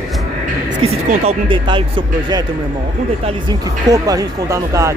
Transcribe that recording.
Esqueci de contar algum detalhe do seu projeto, meu irmão? Algum detalhezinho que ficou pra gente contar no